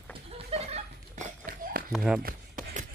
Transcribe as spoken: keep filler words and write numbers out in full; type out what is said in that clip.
นี่ครับ